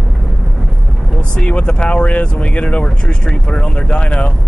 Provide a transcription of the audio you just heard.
We'll see what the power is when we get it over to TruStreet, put it on their dyno.